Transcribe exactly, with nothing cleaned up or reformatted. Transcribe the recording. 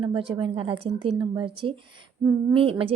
नंबरची बहीण घालायची आणि तीन नंबरची मी म्हणजे.